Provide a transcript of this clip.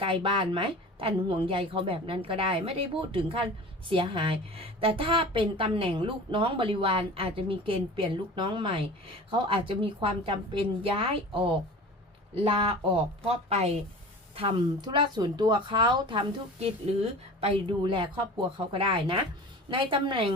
ล้บ้านไหมท่านห่วงใยเขาแบบนั้นก็ได้ ไม่ได้พูดถึงขั้นเสียหาย แต่ถ้าเป็นตำแหน่งลูกน้องบริวารอาจจะมีเกณฑ์เปลี่ยนลูกน้องใหม่ เขาอาจจะมีความจำเป็นย้ายออก ลาออกเพราะไปทำธุระส่วนตัวเขาทำธุรกิจหรือไปดูแลครอบครัวเขาก็ได้นะ ในตำแหน่ง